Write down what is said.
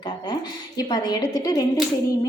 இப்போ அதை எடுத்துகிட்டு ரெண்டு செடியுமே.